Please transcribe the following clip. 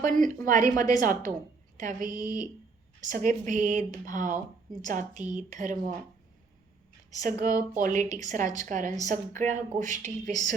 आपण वारीमध्ये जातो त्यावेळी सगळे भेदभाव, जाती, धर्म, सगळं पॉलिटिक्स, राजकारण, सगळ्या गोष्टी विसरून.